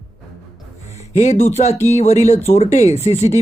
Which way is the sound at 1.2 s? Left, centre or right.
Left.